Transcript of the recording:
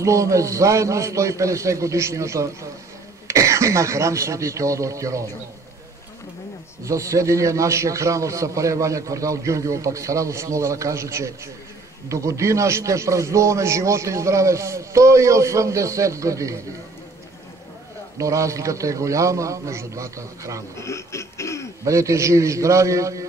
Празнуваме заедно 150 годишнината на храм Свети Теодор Тирон. За сведение, нашия храм в Сапария баня, квартал Гюргево, пък с радост мога да кажа, че до година ще празнуваме живота и здраве 180 години. Но разликата е голяма между двата храма. Бъдете живи и здрави!